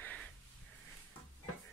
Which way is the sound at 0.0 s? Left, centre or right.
Centre.